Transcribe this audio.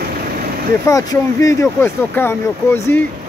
Ti faccio un video questo camion così.